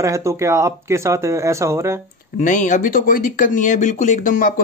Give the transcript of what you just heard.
रहा है, तो क्या आपके साथ ऐसा हो रहा है? नहीं, अभी तो कोई दिक्कत नहीं है, बिल्कुल एकदम आपको।